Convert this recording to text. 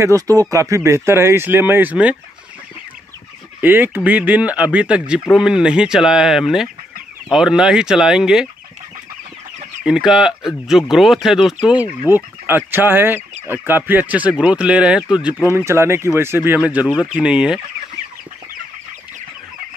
दोस्तों वो काफ़ी बेहतर है, इसलिए मैं इसमें एक भी दिन अभी तक जिप्रोमिन नहीं चलाया है हमने और ना ही चलाएंगे। इनका जो ग्रोथ है दोस्तों वो अच्छा है, काफ़ी अच्छे से ग्रोथ ले रहे हैं, तो जिप्रोमिन चलाने की वैसे भी हमें ज़रूरत ही नहीं है।